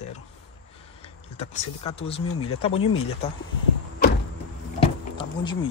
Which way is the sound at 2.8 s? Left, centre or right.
Left.